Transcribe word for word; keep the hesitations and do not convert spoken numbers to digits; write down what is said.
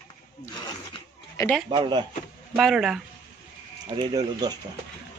এটা বারোটা। বারোটা। আর এটা হলো দশটা।